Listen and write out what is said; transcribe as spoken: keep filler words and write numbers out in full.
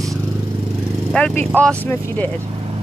That'd be awesome if you did.